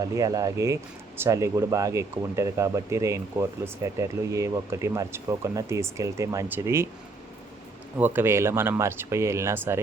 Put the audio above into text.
అలాగే చలి కూడా బాగా ఎక్కువ ఉంటుంది కాబట్టి రెయిన్ కోట్లు, స్వెటర్లు ఏ ఒక్కటి మర్చిపోకుండా తీసుకెళ్తే మంచిది. ఒకవేళ మనం మర్చిపోయి వెళ్ళినా సరే.